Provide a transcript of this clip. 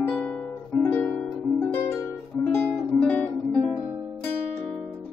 (no speech)